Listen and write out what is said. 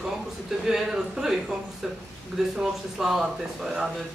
Konkurs i to je bio jedan od prvih konkursa gde sam uopšte slala te svoje radove.